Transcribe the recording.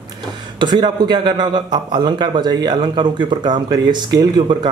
तो फिर आपको क्या करना होगा, आप अलंकार बजाइए, अलंकारों के ऊपर काम करिए, स्केल के ऊपर काम।